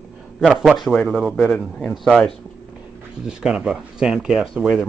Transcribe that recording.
They're going to fluctuate a little bit in size. It's just kind of a sandcast the way they're